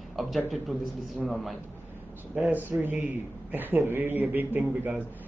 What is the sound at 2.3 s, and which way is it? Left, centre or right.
A man's voice, right.